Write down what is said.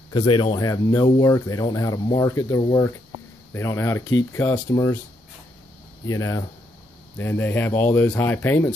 Because they don't have no work. They don't know how to market their work. They don't know how to keep customers, you know. Then they have all those high payment